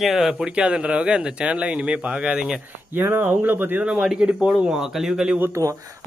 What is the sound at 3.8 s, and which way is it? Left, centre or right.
Speech, right.